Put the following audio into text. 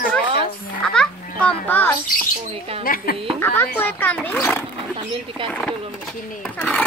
Terus apa? Kompos. Kulit kambing. Apa kulit kambing? Sambil dikasih dulu gini.